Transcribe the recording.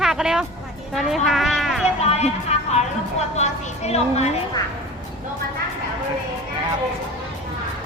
ค่ะก็เร็ว สวัสดีค่ะ เรียบร้อยแล้วนะคะ ขอรบกวนป.4ช่วยลงมาเลยค่ะ ลงมาตั้งแถวบริเวณหน้า